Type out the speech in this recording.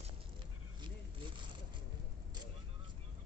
Ini.